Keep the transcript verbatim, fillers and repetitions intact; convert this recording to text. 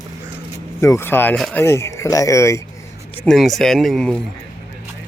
ลูกค้านะฮะอันนี้เท่าไหรเอ่ยหนึ่งแสนหนึ่งหมื่น